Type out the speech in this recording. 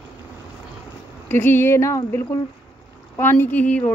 क्योंकि ये ना बिल्कुल पानी की ही रोड।